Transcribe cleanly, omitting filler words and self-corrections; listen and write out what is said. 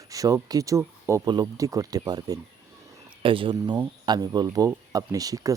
সব কিছু উপলব্ধি করতে পারবেন। এজন্য আমি বলবো, আপনি শিক্ষা।